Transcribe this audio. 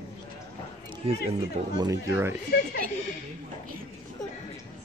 He is in the bowl, Monique, you're right.